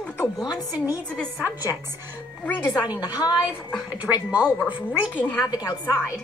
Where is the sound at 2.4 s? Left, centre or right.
Left.